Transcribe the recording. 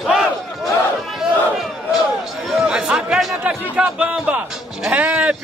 A perna tá fica bamba. Rap.